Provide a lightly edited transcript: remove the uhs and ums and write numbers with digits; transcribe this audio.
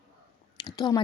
তো আমার।